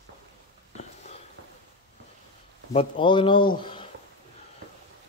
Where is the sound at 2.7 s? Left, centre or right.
Centre.